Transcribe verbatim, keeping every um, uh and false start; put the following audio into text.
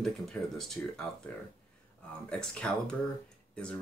To compare this to out there. Um, Excalibur is a